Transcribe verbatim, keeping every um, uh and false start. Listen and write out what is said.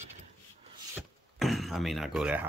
I may not go that high.